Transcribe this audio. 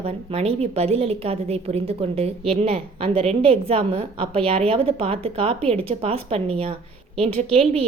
அவன் மனைவி பதிலளிக்காததை புரிந்து கொண்டு, என்ன அந்த 2 எக்ஸாமு அப்ப யாரையாவது பார்த்து காப்பி அடிச்சு பாஸ் பண்ணியா என்ற கேள்வி.